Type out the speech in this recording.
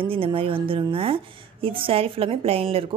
வந்து இந்த மாதிரி வந்துருங்க. இது சாரீ ஃபுல்லாமே பிளைனில் இருக்கும்.